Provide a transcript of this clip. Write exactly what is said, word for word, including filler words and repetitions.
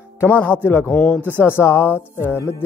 كمان حاطين لك هون تسع ساعات مده.